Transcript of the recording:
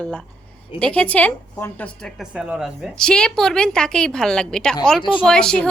দেখেছেন? কন্ট্রাস্ট একটা সালোয়ার আসবে। যে পরবেন তাকেই ভাল লাগবে। এটা অল্প বয়সী।